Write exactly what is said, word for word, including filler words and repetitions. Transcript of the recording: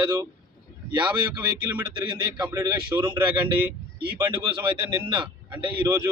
లేదు. యాభై ఒక్క వెయ్యి కిలోమీటర్ తిరిగింది. కంప్లీట్గా షోరూమ్ ట్రాక్ అండి. ఈ బండి కోసం అయితే నిన్న, అంటే ఈ రోజు.